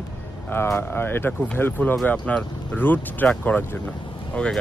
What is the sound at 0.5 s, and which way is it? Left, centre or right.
Speech, centre.